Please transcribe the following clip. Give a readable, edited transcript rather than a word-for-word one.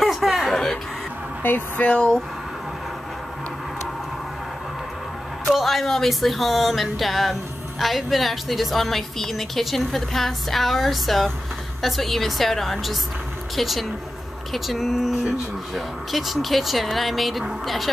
It's pathetic. Hey, Phil. Well, I'm obviously home, and I've been actually just on my feet in the kitchen for the past hour, so that's what you missed out on, just kitchen, kitchen, kitchen junk. Kitchen, kitchen, and I made a